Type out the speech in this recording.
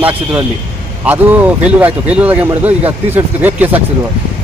ಹಾಕ್ಸಿದ್ರು ಅಲ್ಲಿ, ಅದು ಫೇಲ್ಯೂರ್ ಆಯಿತು. ಫೇಲ್ಯೂರ್ ಆಗಿ ಏನು ಮಾಡಿದ್ರು, ಈಗ 376 ರೇಪ್ ಕೇಸ್ ಹಾಕ್ಸಿದ್ರು.